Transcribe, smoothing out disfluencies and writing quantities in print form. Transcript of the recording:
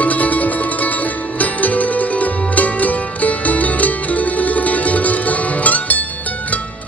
(no speech)